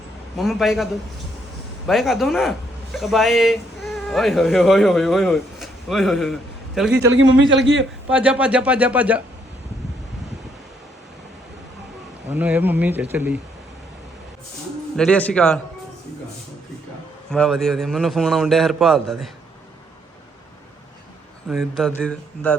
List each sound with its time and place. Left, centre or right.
0.3 s a man's voice: centre
1.9 s a man's voice: centre
7.4 s speech: right
8.1 s a man's voice: centre
12.3 s a man's voice: centre
14.9 s a man's voice: centre
17.3 s a man's voice: centre
21.5 s a man's voice: centre